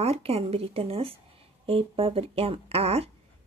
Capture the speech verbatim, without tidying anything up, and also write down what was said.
R can be written as A power M R.